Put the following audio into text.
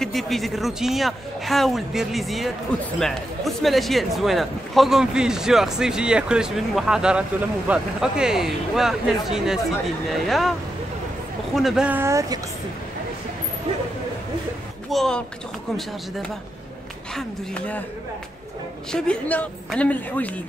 كدير physique الروتينية، حاول دير لي زياد وتسمع الأشياء الزوينة. خوكم فيه الجوع، خصو يمشي ياكل من محاضرات ولا مبادرة. OK، وحنا جينا سيدي هنايا وخونا باقي يقسم. واو، لقيت خوكم chargé دابا، الحمد لله شبعنا. أنا من الحوايج اللي.